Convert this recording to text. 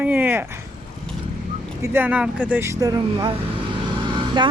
Konya'ya giden arkadaşlarım var. Daha